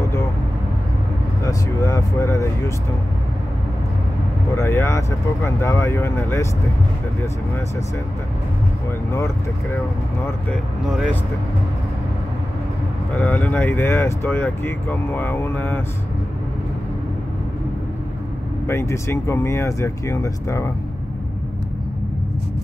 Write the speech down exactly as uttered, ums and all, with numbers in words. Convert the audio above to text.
La ciudad fuera de Houston. Por allá hace poco andaba yo en el este del diecinueve sesenta, o el norte creo, norte, noreste. Para darle una idea, estoy aquí como a unas veinticinco millas de aquí donde estaba.